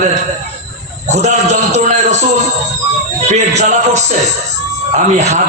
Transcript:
ক্ষুধার যন্ত্রণায় রসুল পেট জ্বালা করছে, আমি হাত।